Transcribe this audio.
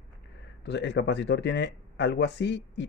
Entonces el capacitor tiene algo así y